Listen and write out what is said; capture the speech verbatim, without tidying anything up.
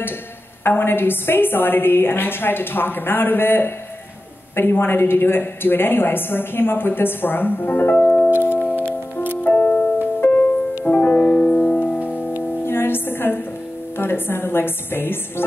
I want to do Space Oddity, and I tried to talk him out of it, but he wanted to do it, do it anyway, so I came up with this for him. You know, I just kind of thought it sounded like space.